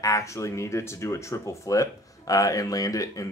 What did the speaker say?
Actually needed to do a triple flip and land it in